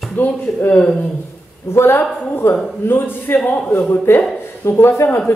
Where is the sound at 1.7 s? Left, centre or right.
Left.